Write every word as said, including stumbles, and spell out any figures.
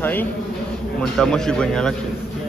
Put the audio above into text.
Ahí montamos cigüeñal aquí.